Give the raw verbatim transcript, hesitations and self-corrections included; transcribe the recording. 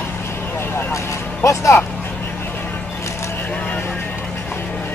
Costa.